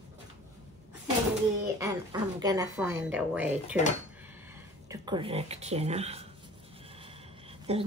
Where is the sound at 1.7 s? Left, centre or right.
Centre.